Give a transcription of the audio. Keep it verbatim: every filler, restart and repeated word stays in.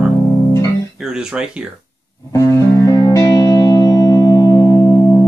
Here it is right here.